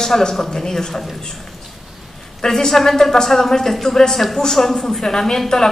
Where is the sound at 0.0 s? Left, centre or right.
Centre.